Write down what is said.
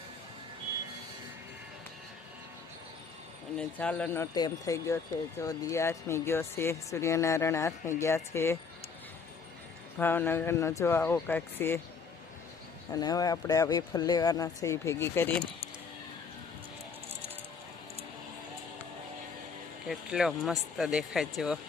અને ઝાલરનો ટેમ થઈ ગયો છે. જો દિયા આથમી ગયો છે, સૂર્યનારાયણ આથમી ગયા છે. ભાવનગરનો જો આવો કાંઈક છે. અને હવે આપણે આ વેફર લેવાના છે એ ભેગી કરીને. કેટલો મસ્ત દેખાય જો.